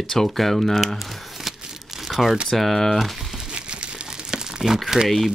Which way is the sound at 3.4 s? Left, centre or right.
Centre.